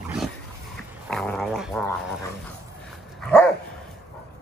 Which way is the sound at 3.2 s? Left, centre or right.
Centre.